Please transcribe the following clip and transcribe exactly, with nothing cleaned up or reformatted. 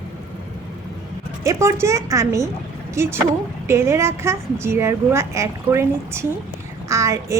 এ পর্যায়ে আমি কিছু টেলে রাখা জিরার গুঁড়া অ্যাড করে নিচ্ছি। আর।